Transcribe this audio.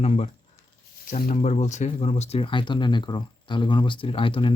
নম্বর বলছে ঘনবস্তুটির আয়তন নির্ণয় করো। তাহলে ঘনবস্তুটির আয়তন।